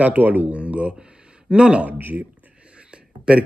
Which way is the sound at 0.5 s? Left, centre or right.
Right.